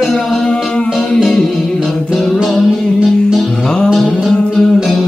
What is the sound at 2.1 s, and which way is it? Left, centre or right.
Music, centre.